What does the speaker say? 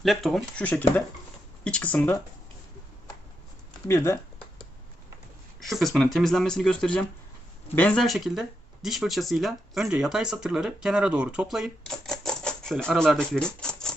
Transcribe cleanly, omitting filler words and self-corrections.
Laptopun şu şekilde iç kısımda bir de şu kısmının temizlenmesini göstereceğim. Benzer şekilde diş fırçasıyla önce yatay satırları kenara doğru toplayın. Şöyle aralardakileri.